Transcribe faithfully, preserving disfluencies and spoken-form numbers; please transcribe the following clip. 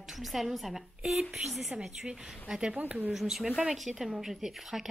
Tout le salon, ça m'a épuisée, ça m'a tuée. À tel point que je me suis même pas maquillée tellement j'étais fracassée.